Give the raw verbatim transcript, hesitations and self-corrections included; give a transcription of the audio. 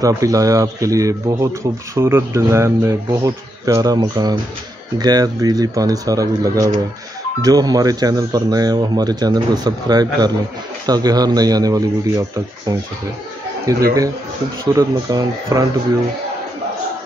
Property लाया आपके लिए, बहुत खूबसूरत डिज़ाइन में, बहुत प्यारा मकान, गैस बिजली पानी सारा कुछ लगा हुआ है। जो हमारे चैनल पर नए हैं वो हमारे चैनल को सब्सक्राइब कर लें ताकि हर नई आने वाली वीडियो आप तक पहुंच सके। ये देखें खूबसूरत मकान, फ्रंट व्यू।